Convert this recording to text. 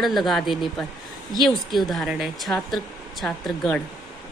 लगा देने पर, ये उसके उदाहरण है, छात्र छात्रगण।